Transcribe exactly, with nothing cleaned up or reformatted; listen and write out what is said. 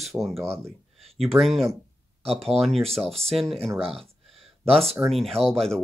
Useful and godly. You bring upon yourself sin and wrath, thus earning hell by the